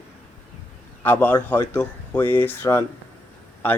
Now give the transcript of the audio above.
আবার হয়তো হয়ে স্নান।